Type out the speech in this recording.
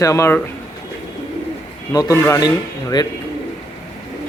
আমার নতুন running red.